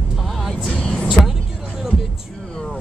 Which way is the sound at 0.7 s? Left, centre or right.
Left.